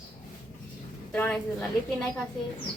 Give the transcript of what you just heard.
ત્રણેય ચૂલા લીપી નાખ્યા છે.